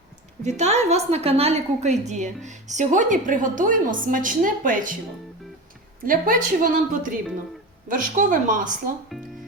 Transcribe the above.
Вітаю вас на каналі Кукайдія. Сьогодні приготуємо смачне печиво. Для печива нам потрібно вершкове масло,